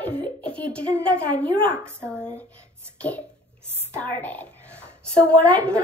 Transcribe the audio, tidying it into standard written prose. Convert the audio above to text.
If you didn't that time, you rock. So let's get started. So what I'm going